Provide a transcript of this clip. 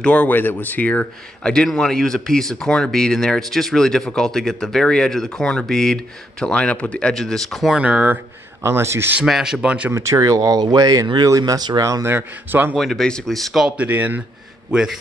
Doorway that was here. I didn't want to use a piece of corner bead in there. It's just really difficult to get the very edge of the corner bead to line up with the edge of this corner unless you smash a bunch of material all away and really mess around there. So I'm going to basically sculpt it in with